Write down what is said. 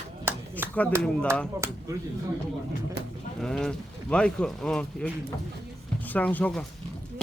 축하드립니다. 마이크, 여기 수상 소감.